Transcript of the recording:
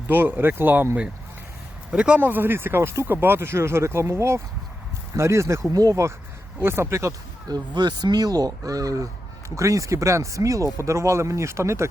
До реклами. Реклама взагалі цікава штука, багато чого я вже рекламував на різних умовах. Ось, наприклад, в Сміло, український бренд Сміло подарували мені штани.